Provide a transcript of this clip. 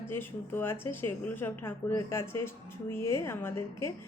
যে সুতো আছে সেগুলো সব ঠাকুরের কাছে ছুঁয়ে আমাদেরকে।